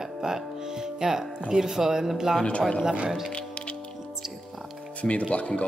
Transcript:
But yeah, beautiful in the black or the leopard. Let's do black. For me, the black and gold.